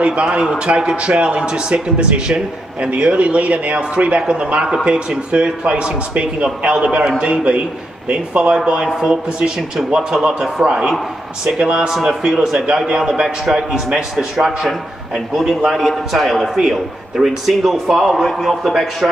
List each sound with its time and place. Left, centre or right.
0.0 s a man's voice: right; by 18.7 s centre